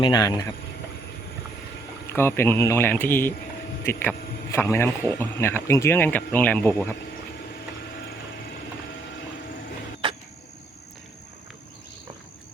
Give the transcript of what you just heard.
ไม่นานนะครับ ก็เป็นโรงแรมที่ติดกับฝั่งแม่น้ำโขงนะครับเยื้องๆกันกับโรงแรมโบครับ